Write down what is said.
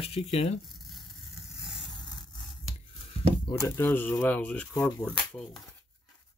You can. What that does is allows this cardboard to fold.